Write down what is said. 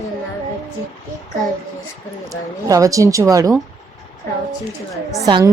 అభివృద్ధి కలుగజేసుకుని కానీ ప్రవచించువాడు ప్రవచించేవాడు.